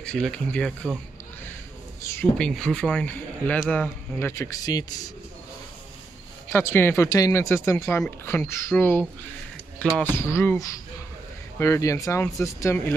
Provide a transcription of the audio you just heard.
Sexy looking vehicle, swooping roofline, leather, electric seats, touchscreen infotainment system, climate control, glass roof, Meridian sound system,